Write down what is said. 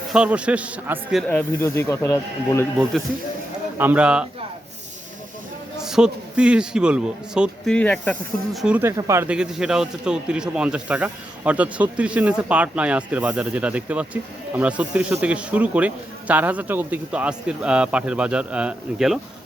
সর্বশেষ আজকের ভিডিও যে কথাটা বলতেছি, আমরা 36 কি বলবো, 36 একটা শুধু শুরুতে একটা পাট দেখেছি, সেটা হচ্ছে 3450 টাকা, অর্থাৎ 36-এর নিচে পাট নাই আজকের বাজারে, যেটা দেখতে পাচ্ছি আমরা। 3600 থেকে শুরু করে 4000 টাকা অবধি কিন্তু আজকের পাটের বাজার গেল।